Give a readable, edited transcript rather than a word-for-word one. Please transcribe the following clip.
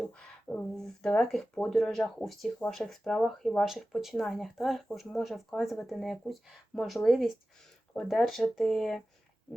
В далеких подорожах, у всіх ваших справах і ваших починаннях. Також може вказувати на якусь можливість одержати.